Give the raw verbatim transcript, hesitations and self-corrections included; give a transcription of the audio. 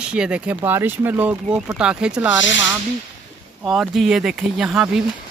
ये देखें बारिश में लोग वो पटाखे चला रहे हैं वहाँ भी, और जी ये देखें यहाँ भी।